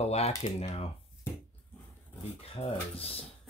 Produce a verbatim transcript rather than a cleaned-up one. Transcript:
Lacking now because